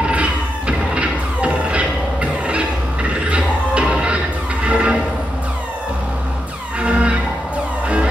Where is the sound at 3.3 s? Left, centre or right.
Right.